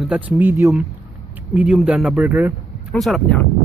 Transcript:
That's medium, medium done na burger. Ang sarap niya.